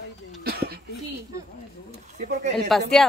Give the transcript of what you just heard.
Sí, porque el pasteado.